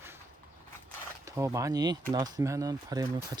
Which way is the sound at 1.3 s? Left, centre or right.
Centre.